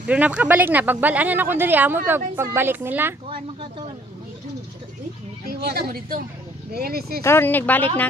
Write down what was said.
Pero nakabalik na pagbalik ano na ko diri amo pagbalik nila. Kuan man ka to. Kita mo dito. Dialysis. Karon nagbalik na.